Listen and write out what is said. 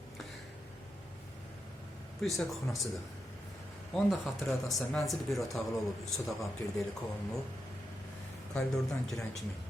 Bu isə kuxunasıdır. Onu da xatırladaqsa, mənzil bir otaqlı olub, üç otağa perdelika olunub. Koridordan girən kimi.